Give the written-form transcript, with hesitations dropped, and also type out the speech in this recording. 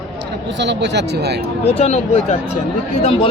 এটা 95 চাচ্ছি ভাই। 95 চাচ্ছেন, বিক্রি দাম বলে।